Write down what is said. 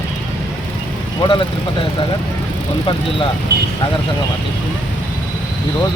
కోడల తిరుపతి సాగర్, వనపర్తి జిల్లా సాగర్ సంఘం అధ్యక్షులు. ఈరోజు.